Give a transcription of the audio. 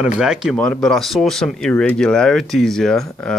A vacuum on it, but I saw some irregularities here.